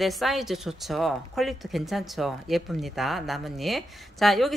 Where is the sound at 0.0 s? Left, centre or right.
Centre.